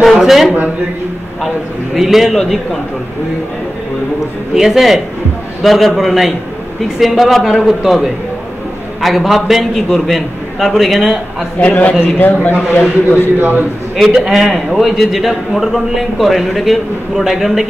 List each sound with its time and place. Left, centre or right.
0.0 s a sound: centre
2.0 s a man's voice: centre
4.6 s a man's voice: centre
11.6 s a man's voice: left
12.0 s a man's voice: left
13.4 s a man's voice: right
13.9 s a man's voice: centre